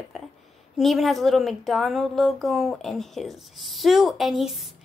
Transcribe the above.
And he even has a little McDonald logo in his suit, and he's